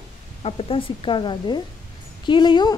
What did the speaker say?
அப்போ தான் சிக்காகாது. கீழேயும்.